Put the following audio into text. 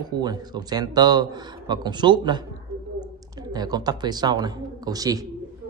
Khu này, cổng center và cổng sub đây. Để công tắc phía sau này, cầu chì.